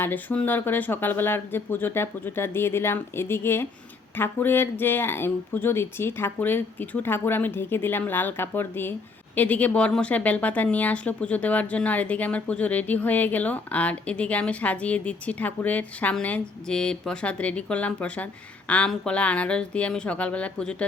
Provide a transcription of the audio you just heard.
আর সুন্দর করে সকালবেলার যে পুজোটা দিয়ে দিলাম। এদিকে ঠাকুরের যে পুজো দিচ্ছি, ঠাকুরের কিছু ঠাকুর আমি ঢেকে দিলাম লাল কাপড় দিয়ে। এদিকে বরমশাই বেলপাতা নিয়ে আসলো পুজো দেওয়ার জন্য। আর এদিকে আমার পুজো রেডি হয়ে গেল। আর এদিকে আমি সাজিয়ে দিচ্ছি ঠাকুরের সামনে যে প্রসাদ রেডি করলাম, প্রসাদ আম কলা আনারস দিয়ে আমি সকালবেলা পুজোটা।